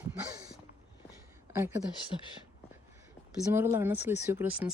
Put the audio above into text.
Arkadaşlar, bizim oralar nasıl esiyor, burası nasıl?